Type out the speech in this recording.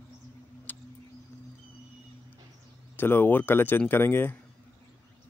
चलो और colour change करेंगे।